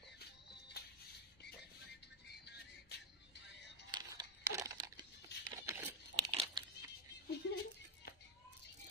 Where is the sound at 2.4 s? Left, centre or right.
Left.